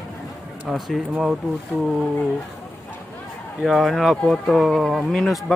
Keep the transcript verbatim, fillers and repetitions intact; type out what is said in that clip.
Masih mau tutup. Ya, inilah foto minus.